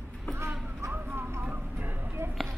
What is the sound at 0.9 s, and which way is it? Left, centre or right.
Vehicle, right.